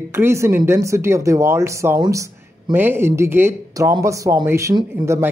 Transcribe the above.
Decrease in intensity of the wall sounds may indicate thrombus formation in the